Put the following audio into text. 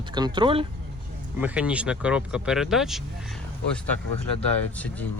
Контроль, механічна коробка передач. Ось так виглядають сидіння.